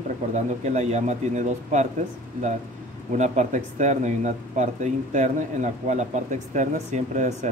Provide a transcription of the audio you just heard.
Recordando que la llama tiene dos partes, una parte externa y una parte interna, en la cual la parte externa siempre